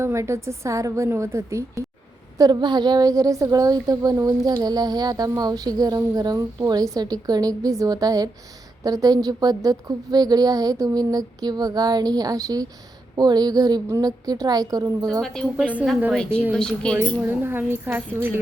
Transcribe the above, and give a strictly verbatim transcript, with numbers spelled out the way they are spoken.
टोमॅटोचं सार बनवत होती. तर भाज्या वगैरे सगळं इथं बनवून झालेलं आहे. आता मावशी गरम गरम पोळीसाठी कणिक भिजवत आहेत. तर त्यांची पद्धत खूप वेगळी आहे, तुम्ही नक्की बघा आणि ही अशी पोळी घरी नक्की ट्राय करून बघा. खूपच सुंदर होती यांची पोळी, म्हणून हा मी खास व्हिडिओ.